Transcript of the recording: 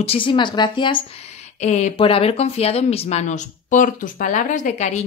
Muchísimas gracias por haber confiado en mis manos, por tus palabras de cariño.